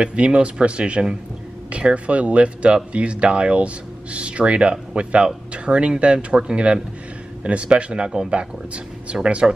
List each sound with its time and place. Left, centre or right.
0.0 s speech: right